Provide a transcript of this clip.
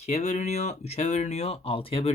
2'ye bölünüyor, 3'e bölünüyor, 6'ya bölünüyor.